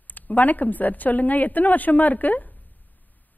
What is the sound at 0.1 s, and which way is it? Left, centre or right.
A man's voice, left.